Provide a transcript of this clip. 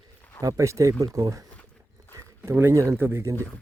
Papa-stable ko. Itong linya ng tubig, hindi ko.